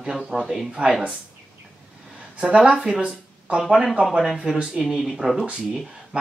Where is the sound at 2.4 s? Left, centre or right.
Right.